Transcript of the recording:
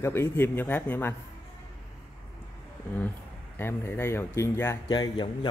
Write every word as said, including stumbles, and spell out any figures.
Góp ý thêm cho phép nha em anh. Ừ. Em thì đây là chuyên gia chơi giống.